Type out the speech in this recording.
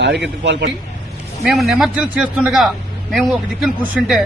మేము నిమజ్జనం చేస్తుండగా మేము ఒక దిక్కును కూర్చుంటే.